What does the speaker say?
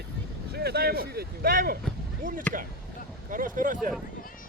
Шире, дай ему, дай ему. Умничка. Хорош, хорош, Серый.